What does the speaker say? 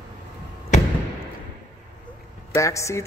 Back seats